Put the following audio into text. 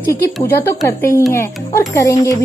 जी की पूजा तो करते ही हैं और करेंगे भी।